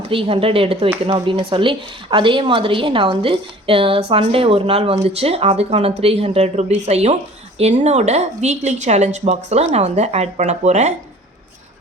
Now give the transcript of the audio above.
300 எடுத்து வைக்கணும் அப்படின்னு சொல்லி, அதே மாதிரியே நான் வந்து சண்டே ஒரு நாள் வந்துச்சு, அதுக்கான 300 ருபீஸையும் என்னோட வீக்லி சேலஞ்ச் பாக்ஸில் நான் வந்து ஆட் பண்ண போகிறேன்.